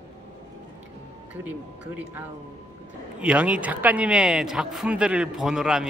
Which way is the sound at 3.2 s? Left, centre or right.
Centre.